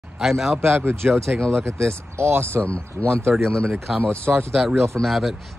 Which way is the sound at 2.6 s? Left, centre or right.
Left.